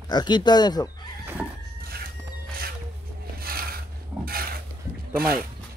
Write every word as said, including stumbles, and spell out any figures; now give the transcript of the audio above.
Aquí está eso. Toma ahí.